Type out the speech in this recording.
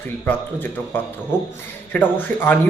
Still পাত্র, যেটা পাত্র হোক, সেটা অবশ্যই।